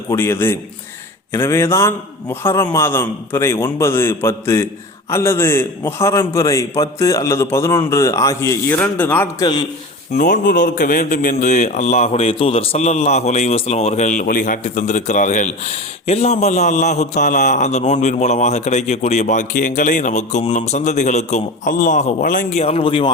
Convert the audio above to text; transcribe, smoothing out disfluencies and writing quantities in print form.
கூடியது. எனவேதான் முஹர்ரம் மாதம் பிறை 9, 10 அல்லது முஹர்ரம் பிறை 10 அல்லது 11 ஆகிய 2 நாட்கள் நோன்பு நோற்க வேண்டும் என்று அல்லாஹுடைய தூதர் ஸல்லல்லாஹு அலைஹி வஸல்லம் அவர்கள் வழிகாட்டி தந்திருக்கிறார்கள். எல்லாம் வல்ல அல்லாஹு தாலா அந்த நோன்பின் மூலமாக கிடைக்கக்கூடிய பாக்கியங்களை நமக்கும் நம் சந்ததிகளுக்கும் அல்லாஹ் வழங்கி அருள் புரிவான்.